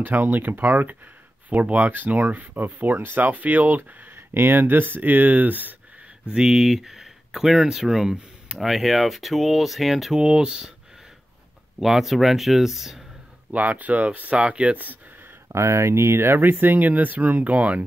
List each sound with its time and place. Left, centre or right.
0.0 s speech: right
4.3 s speech: right
6.2 s speech: centre
10.1 s speech: centre
11.8 s speech: centre
13.5 s speech: right
15.4 s speech: right